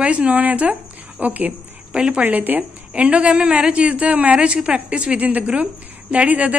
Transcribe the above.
Known as a, okay, पहले पढ़ लेते हैं। Endogamy marriage is the marriage practice within the group that is other.